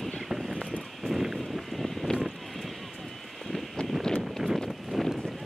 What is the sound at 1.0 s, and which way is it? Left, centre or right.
Clip-clop, centre.